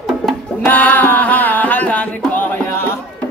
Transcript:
না জান কয়া।